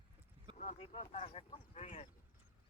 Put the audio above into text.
નો દીકરો તારા કેટલું જોઈએ છે.